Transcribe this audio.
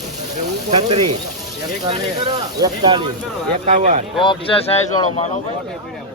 36, 41, 51. ટોપ છે સાઈઝ વાળો માલ હો ભાઈ.